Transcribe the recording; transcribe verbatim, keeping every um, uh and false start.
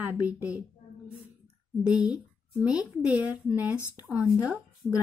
Habitat. They make their nest on the ground.